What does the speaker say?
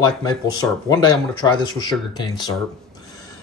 Like maple syrup. One day I'm going to try this with sugarcane syrup.